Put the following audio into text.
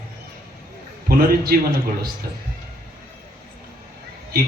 ಪುನರುಜ್ಜೀವನಗೊಳಿಸ್ತದೆ. ಈ.